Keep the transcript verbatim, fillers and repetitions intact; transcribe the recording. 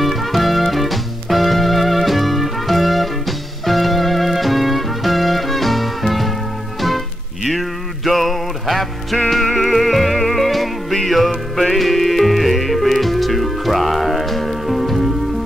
You don't have to be a baby to cry.